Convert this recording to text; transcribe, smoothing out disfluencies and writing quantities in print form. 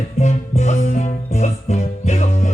다섯, 여섯, 일곱.